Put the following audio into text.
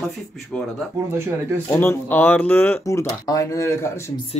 Hafifmiş bu arada. Bunu da şöyle göstereyim. Onun ağırlığı burada. Aynen öyle kardeşim.